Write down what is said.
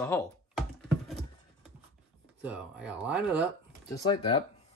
The hole. So I got to line it up just like that.